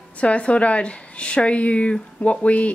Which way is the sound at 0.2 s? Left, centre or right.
Left.